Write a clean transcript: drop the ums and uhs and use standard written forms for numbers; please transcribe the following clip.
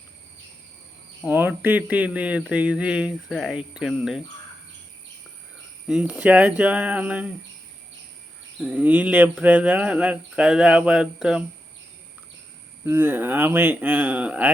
OTTയിൽ release ആയിട്ടുണ്ട്. നിഷ ജോയാണ് ഇതിലെ പ്രധാന കഥാപാത്രം.